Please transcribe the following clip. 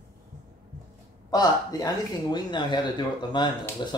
But the only thing we know how to do at the moment, unless